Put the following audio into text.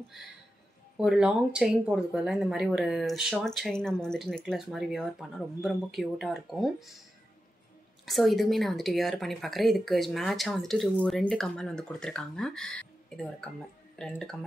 ஒரு long chain போடுறதுக்கு பதிலாக இந்த மாதிரி ஒரு ஷார்ட் செயின் நம்ம வந்துட்டு நெக்லஸ் மாதிரி வியர் பண்ணால் ரொம்ப ரொம்ப க்யூட்டாக இருக்கும். ஸோ இதுவுமே நான் வந்துட்டு வியர் பண்ணி பார்க்குறேன். இதுக்கு மேட்சாக வந்துட்டு ரெண்டு கம்மல் வந்து கொடுத்துருக்காங்க. இது ஒரு கம்மல், ரெண்டு கம்மல்.